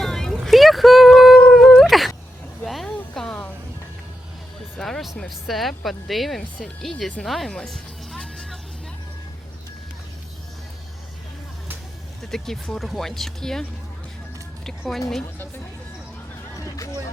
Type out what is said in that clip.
Юху! Welcome! Зараз ми все подивимося і дізнаємось. Тут такий фургончик є. Прикольний.